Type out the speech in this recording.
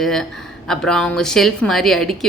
அப்புறம் அவங்க ஷெல்ஃப் மாதிரி அடுக்கி.